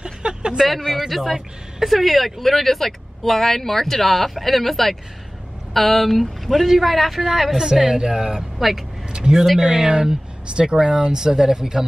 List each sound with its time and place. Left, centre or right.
0.0 s a sound: right
0.9 s speech: centre
7.5 s a woman's voice: centre
8.0 s speech: right
8.5 s speech: centre
9.6 s speech: right